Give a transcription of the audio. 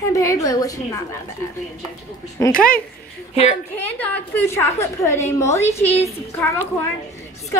And berry blue, which is not that bad. Okay. Here. Canned dog food, chocolate pudding, moldy cheese, caramel corn,